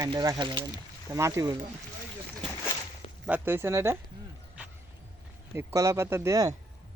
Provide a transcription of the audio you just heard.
রাখা যাবে না, তা মাটি বলবো না। বাদ হয়েছে না এটা? এই কলা পাতা দিয়ে।